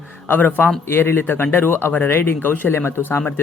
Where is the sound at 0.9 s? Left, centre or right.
Left.